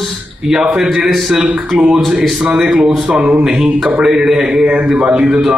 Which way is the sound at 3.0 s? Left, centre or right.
Right.